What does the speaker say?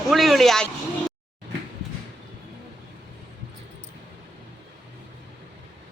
ಹುಳಿ ಹುಳಿ ಆಗಿ.